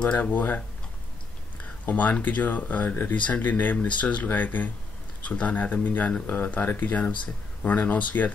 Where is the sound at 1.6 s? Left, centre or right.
Left.